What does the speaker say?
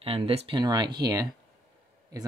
And this pin right here is